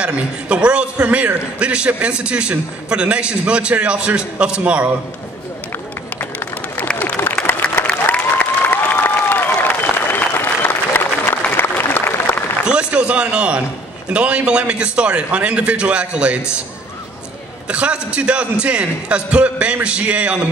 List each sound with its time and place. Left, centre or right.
0.0 s a man's voice: centre
7.9 s applause: left
12.6 s a sound: centre
14.1 s a man's voice: centre
17.6 s a man's voice: centre